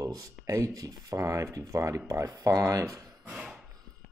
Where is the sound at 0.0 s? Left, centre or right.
Right.